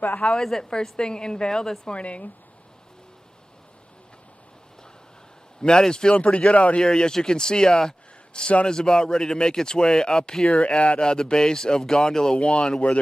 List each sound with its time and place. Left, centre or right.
0.4 s a woman's voice: centre
5.6 s a woman's voice: centre
6.8 s a woman's voice: centre